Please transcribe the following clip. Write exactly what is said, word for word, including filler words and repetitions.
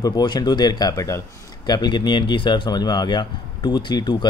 Proportion to their capital. Capital कितनी है इनकी सर? समझ में आ गया, to three to.